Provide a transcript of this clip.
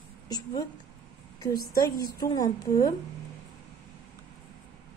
Je veux que ça il tourne un peu.